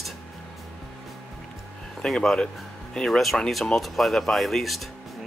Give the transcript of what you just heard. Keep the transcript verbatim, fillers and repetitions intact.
Think about it. Any restaurant needs to multiply that by at least.